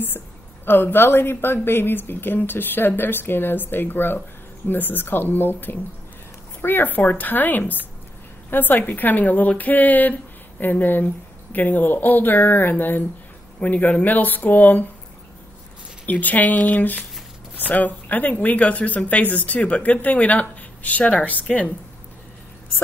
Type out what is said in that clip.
The ladybug babies begin to shed their skin as they grow. And this is called molting. 3 or 4 times. That's like becoming a little kid and then getting a little older, and then when you go to middle school, you change. So I think we go through some phases too, but good thing we don't shed our skin.